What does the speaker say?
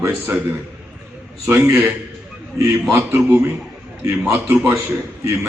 ಬಯಸ್ತಾ ಇದ್ದೇನೆ. ಸೊ ಹಂಗೆ ಈ ಮಾತೃಭೂಮಿ, ಈ ಮಾತೃಭಾಷೆ, ಈ.